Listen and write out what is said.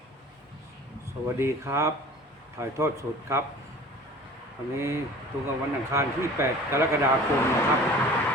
สวัสดีครับ ถ่ายทอดสดครับ วันนี้ตรงกับวันอังคารที่ 8 กรกฎาคมนะครับ